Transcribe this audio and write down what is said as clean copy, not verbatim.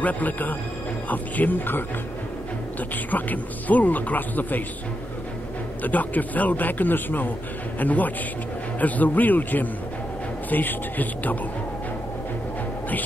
Replica of Jim Kirk that struck him full across the face. The doctor fell back in the snow and watched as the real Jim faced his double. They